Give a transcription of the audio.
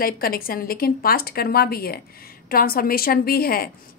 Life connection है, लेकिन past Karma भी है, ट्रांसफॉर्मेशन भी है।